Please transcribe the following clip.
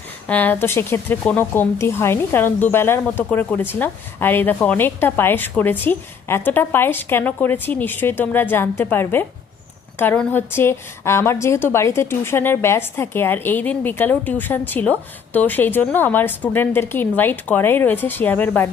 তো সেক্ষেত্রে কোনো কমতি হয়নি, কারণ দুবেলার মতো করে করেছিলাম। আর এই দেখো অনেকটা পায়েস করেছি। এতটা পায়েস কেন করেছি নিশ্চয়ই তোমরা জানতে পারবে। কারণ হচ্ছে আমার যেহেতু বাড়িতে টিউশনের ব্যাচ থাকে, আর এই দিন বিকালেও টিউশন ছিল, তো সেই জন্য আমার স্টুডেন্টদেরকে ইনভাইট করাই রয়েছে শিয়াবের বার্থডে।